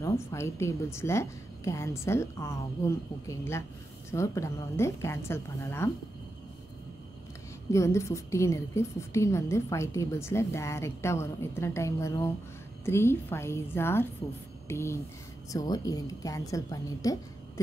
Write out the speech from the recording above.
5 டேபிள்ஸில் cancel ஆகும். ஓகேங்களா? So இப்போ நம்ம வந்து கேன்சல் பண்ணலாம். இங்கே வந்து 15 இருக்குது. 15 வந்து 5 டேபிள்ஸில் டைரெக்டாக வரும். எத்தனை டைம் வரும்? 3 5 are 15. So இது கேன்சல் பண்ணிவிட்டு.